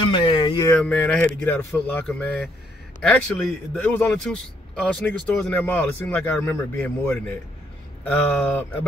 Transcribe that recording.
Man, yeah, man, I had to get out of Foot Locker, man. Actually, it was only two sneaker stores in that mall. It seemed like I remember it being more than that. But